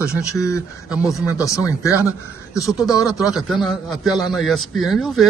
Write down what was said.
A gente é movimentação interna, isso toda hora troca, até lá na ESPN eu vejo.